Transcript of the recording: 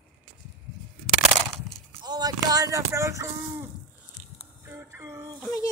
Oh my god, I fell through.